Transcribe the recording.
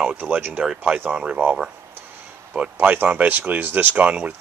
With the legendary Python revolver. But Python basically is this gun with